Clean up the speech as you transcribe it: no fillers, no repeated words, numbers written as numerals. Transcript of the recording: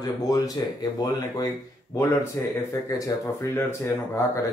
જે બોલ છે એ બોલને કોઈ બોલર છે એ ફેંકે છે અથવા ફિલ્ડર છે એનો ઘા કરે.